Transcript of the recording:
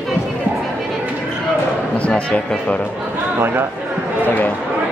That's a nice gecko photo. You like that? It's like a